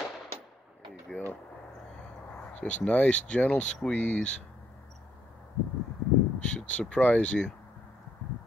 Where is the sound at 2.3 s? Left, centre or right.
Left.